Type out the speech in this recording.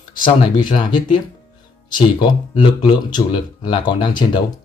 Sau này Bigeard viết tiếp, chỉ có lực lượng chủ lực là còn đang chiến đấu.